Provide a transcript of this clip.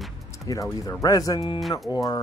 you know, either resin or